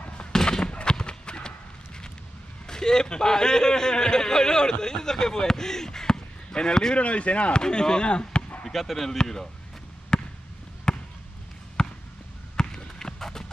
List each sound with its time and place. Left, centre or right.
0.3 s a sound: centre
2.6 s a man's voice: centre
7.0 s speech: left
7.6 s speech: centre
8.6 s speech: centre
10.1 s basketball bounce: centre
12.5 s run: centre